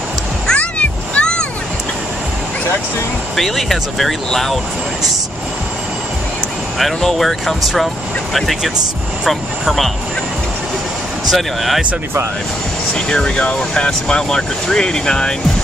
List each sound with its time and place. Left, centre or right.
0.5 s a sound: left
3.3 s speech: centre
6.8 s speech: centre
11.2 s speech: centre
12.9 s speech: centre